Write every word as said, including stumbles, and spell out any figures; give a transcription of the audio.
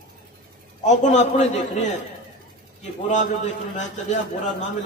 औगुण अपने देखने हैं कि बुरा जो देखने मैं चलिया बुरा ना मिले।